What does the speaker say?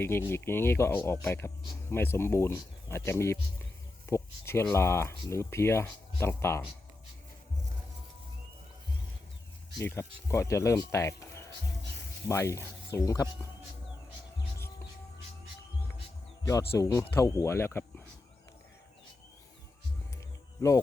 หงิกๆอย่างนี้ก็เอาออกไปครับ ไม่สมบูรณ์อาจจะมี พวกเชื้อราหรือเพี้ยต่างๆ นี่ครับก็จะเริ่มแตก ใบสูงครับ ยอดสูงเท่าหัวแล้วครับ โรค